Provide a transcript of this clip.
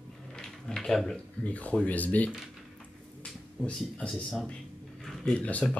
Un câble micro USB aussi assez simple. Et la seule